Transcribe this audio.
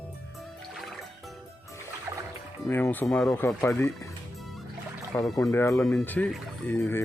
మేము సుమారు ఒక 10-11 ఏళ్ళ నుంచి ఈ